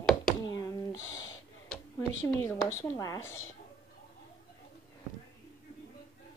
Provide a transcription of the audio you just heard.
And I'm just gonna do the worst one last.